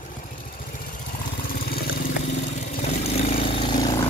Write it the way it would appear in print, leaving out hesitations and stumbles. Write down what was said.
(no speech)